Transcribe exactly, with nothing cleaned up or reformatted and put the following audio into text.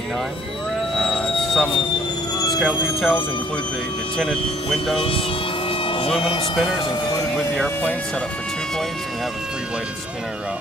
Uh, some scale details include the, the tinted windows, aluminum spinners included with the airplane set up for two blades, and we have a three-bladed spinner uh,